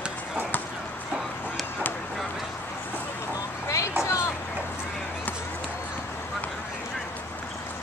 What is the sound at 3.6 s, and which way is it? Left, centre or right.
Vehicle, left.